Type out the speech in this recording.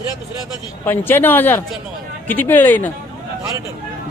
95,000. किती पिळलं येणं? 10 लिटर.